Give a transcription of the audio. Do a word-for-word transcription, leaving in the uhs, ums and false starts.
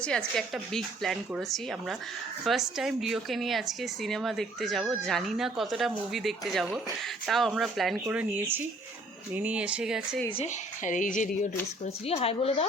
আজকে একটা big plan করেছি আমরা। ফার্স্ট টাইম রিওকে নিয়ে আজকে সিনেমা দেখতে যাব। জানি না কতটা মুভি দেখতে যাব, তাও আমরা প্ল্যান করে নিয়েছি। নিনি এসে গেছে, এই যে, আর এই যে রিও ড্রেস করেছে। রিও, হাই বলে দাও।